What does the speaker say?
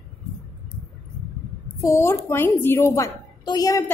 4.01। तो ये हमें।